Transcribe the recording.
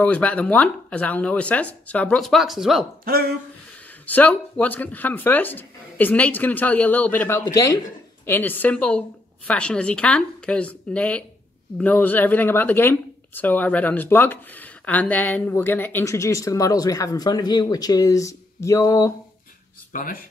Always better than one, as Alan always says. So I brought Sparkz as well. Hello. So what's going to happen first is Nate's going to tell you a little bit about the game in as simple fashion as he can, because Nate knows everything about the game. So I read on his blog. And then we're going to introduce to the models we have in front of you, which is your... Spanish.